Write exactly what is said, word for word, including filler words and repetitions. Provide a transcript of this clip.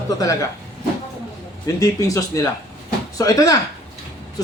To talaga. Yung dipping sauce nila. So ito na. So.